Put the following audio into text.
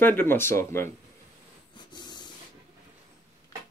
Defended myself, man.